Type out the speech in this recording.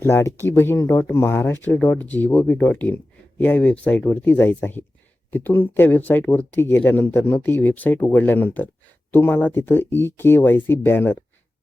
ladkibahin.maharashtra.gov.in या वेबसाईटवरती जायचं आहे. तिथून त्या वेबसाईटवरती गेल्यानंतरनं, ती वेबसाईट उघडल्यानंतर तुम्हाला तिथं eKYC banner.